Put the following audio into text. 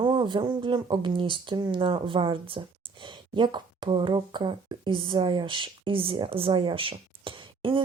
Węglem ognistym na wardze, jak proroka Izajasza.